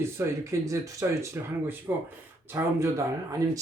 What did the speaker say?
있어. 이렇게 이제 투자 유치를 하는 것이고, 자금 조달 아니면.